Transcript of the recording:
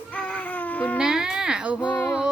คุณน้าโอ้โห